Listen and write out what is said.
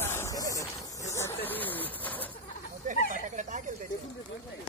फटाकडे टाकेल त्याचे.